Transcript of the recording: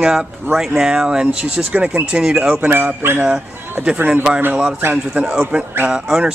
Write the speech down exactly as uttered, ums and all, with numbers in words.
Up right now, and she's just gonna continue to open up in a, a different environment, a lot of times with an open uh, owner.